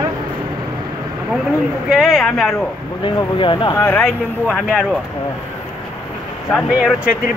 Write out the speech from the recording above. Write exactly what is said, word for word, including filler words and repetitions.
मङ्गलुङ पुगे है हामीहरू। मुगलिङमा पुग्यो होइन? राई लिम्बू हामीहरू। साथमा छेत्री।